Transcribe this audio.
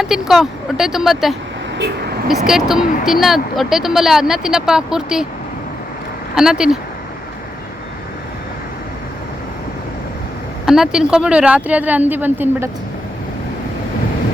ತಿನ್ಕೋ, ಹೊಟ್ಟೆ ತುಂಬತ್ತೆ. ಬಿಸ್ಕೆಟ್ ತಿನ್ನ, ಹೊಟ್ಟೆ ತುಂಬಲ್ಲ. ಅನ್ನ ತಿನ್ನಪ್ಪ ಪೂರ್ತಿ, ಅನ್ನ ತಿನ್ನು. ಅನ್ನ ತಿನ್ಕೊಂಬಿಡು, ರಾತ್ರಿ ಆದರೆ ಹಂದಿ ಬಂದು ತಿನ್ಬಿಡತ್ತೆ.